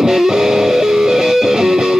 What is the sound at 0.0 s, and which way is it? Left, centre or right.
Music, centre.